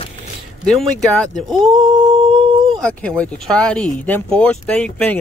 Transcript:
Then we got the, ooh, I can't wait to try these. Them 4 steak fingers.